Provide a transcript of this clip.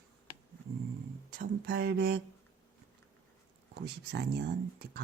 1894년.